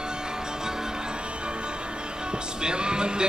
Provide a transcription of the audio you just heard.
Spend the